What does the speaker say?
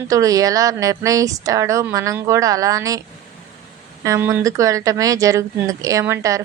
ఎలా నిర్ణయిస్తాడో మనం కూడా అలానే ముందుకు వెళ్ళటమే జరుగుతుంది. ఏమంటారు?